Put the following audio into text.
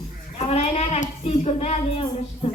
ఎవరైనా రెస్ట్ తీసుకుంటే అది ఎవరిష్టం.